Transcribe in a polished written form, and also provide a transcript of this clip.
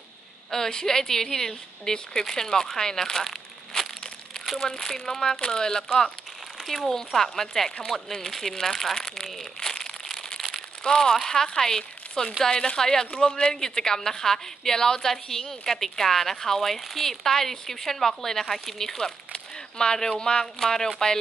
เออ ชื่อ IG ไว้ที่ description box ให้นะคะ คือมันฟินมาก ๆ เลย แล้วก็พี่บูมฝากมาแจกทั้งหมด 1 ชิ้นนะคะ นี่ ก็ถ้าใครสนใจนะคะ อยากร่วมเล่นกิจกรรมนะคะ เดี๋ยวเราจะทิ้งกติกานะคะ ไว้ที่ใต้ description box เลยนะคะ คลิปนี้คือแบบมาเร็วมาก มาเร็วไป